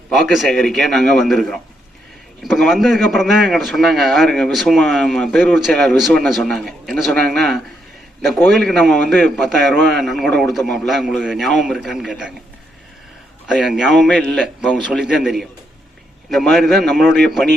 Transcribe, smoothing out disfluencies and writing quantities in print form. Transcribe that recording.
வாக்கு சேகரிக்க நாங்கள் வந்திருக்கிறோம். இப்போ இங்கே வந்ததுக்கப்புறம் தான் எங்கிட்ட சொன்னாங்க, யாருங்க விஸ்வமா பேரூர் செயலாளர் விஸ்வண்ண சொன்னாங்க. என்ன சொன்னாங்கன்னா, இந்த கோயிலுக்கு நம்ம வந்து 10,000 ரூபா நன்கொடை கொடுத்தோமாப்பில, உங்களுக்கு ஞாபகம் இருக்கான்னு கேட்டாங்க. அது எனக்கு ஞாபகமே இல்லை, இப்போ அவங்க சொல்லித்தான் தெரியும். இந்த மாதிரி தான் நம்மளுடைய பணி.